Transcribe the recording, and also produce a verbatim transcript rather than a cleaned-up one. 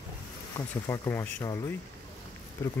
Ca să facă mașina lui, precum.